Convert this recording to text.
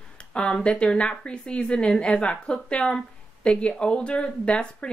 That they're not pre-seasoned, and as I cook them, they get older. That's pretty